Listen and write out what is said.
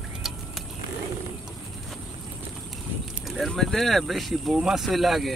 এর মধ্যে বেশি বউ মাছই লাগে।